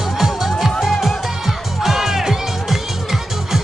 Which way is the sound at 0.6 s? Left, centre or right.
Centre.